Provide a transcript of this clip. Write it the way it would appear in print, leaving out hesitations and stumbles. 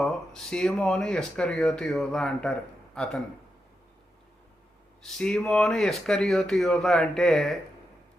సీమోను ఇస్కరియోతు యూదా అంటారు అతన్ని. సీమోను ఇస్కరియోతు యూదా అంటే